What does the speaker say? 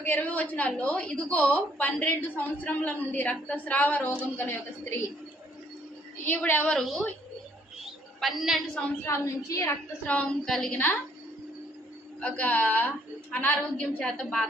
20 వచనాల్లో, ఇదిగో 12 సంవత్సరముల నుండి రక్తస్రావ రోగం గల ఒక స్త్రీ. ఈవిడెవరు? 12 సంవత్సరాల నుంచి రక్తస్రావం కలిగిన ఒక అనారోగ్యం చేత బాధ.